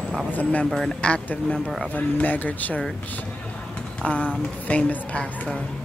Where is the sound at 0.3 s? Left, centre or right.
Left.